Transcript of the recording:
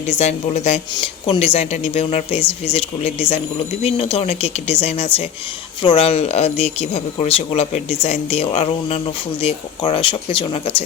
Design বলে দেয় কোন ডিজাইনটা নিবে। ওনার পেজ ভিজিট করলে ডিজাইনগুলো, বিভিন্ন ধরনের কেকের ডিজাইন আছে, ফ্লোরাল দিয়ে কীভাবে করেছে, গোলাপের ডিজাইন দিয়ে, আরও অন্যান্য ফুল দিয়ে করা, সব কিছু ওনার কাছে।